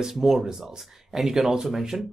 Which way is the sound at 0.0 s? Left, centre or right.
Centre.